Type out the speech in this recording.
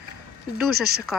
Дуже шикарно.